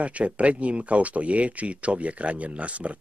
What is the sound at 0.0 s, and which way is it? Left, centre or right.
Speech, right.